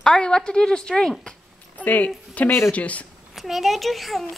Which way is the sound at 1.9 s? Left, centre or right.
Left.